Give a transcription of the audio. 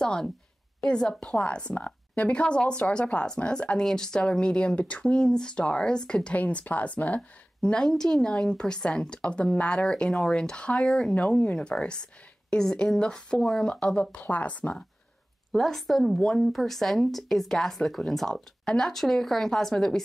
Sun is a plasma. Now, because all stars are plasmas and the interstellar medium between stars contains plasma, 99% of the matter in our entire known universe is in the form of a plasma. Less than 1% is gas, liquid, and solid. A naturally occurring plasma that we